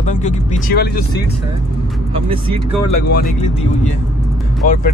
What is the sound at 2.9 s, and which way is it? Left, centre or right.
Speech, left.